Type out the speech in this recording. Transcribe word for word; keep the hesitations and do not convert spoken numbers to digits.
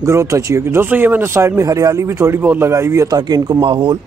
Growth अच्छी होगी। दोस्तों ये मैंने साइड में हरियाली भी थोड़ी बहुत लगाई हुई है ताकि इनको माहौल।